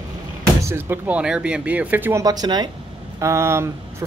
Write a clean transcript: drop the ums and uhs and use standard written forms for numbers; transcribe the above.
This is bookable on Airbnb, 51 bucks a night for